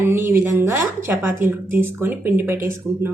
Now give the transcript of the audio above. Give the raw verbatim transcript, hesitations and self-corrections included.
అన్ని విధంగా చపాతీలు తీసుకొని పిండి పెట్టేసుకుంటున్నాం.